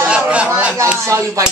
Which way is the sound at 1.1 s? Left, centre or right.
Right.